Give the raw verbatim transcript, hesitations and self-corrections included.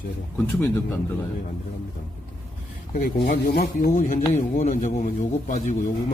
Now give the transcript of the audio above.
건축 면적도 안 들어가요. 예, 안 들어갑니다. 그러니까 이 공간 요만큼 요거 현장에 요거는 이제 보면 요거 빠지고 요거만.